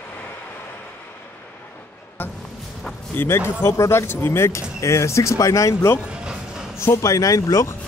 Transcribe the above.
We make four products. We make a 6x9 block, 4x9 block.